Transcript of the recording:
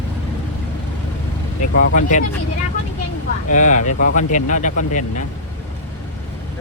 ไปขอคอนเทนต์ มีที่ได้ข้อนี้เก่งกว่า เออไปขอคอนเทนต์เนาะจะคอนเทนต์นะ